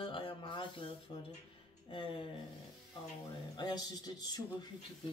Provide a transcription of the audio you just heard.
Og jeg er meget glad for det. Og jeg synes, det er et super hyggeligt billede.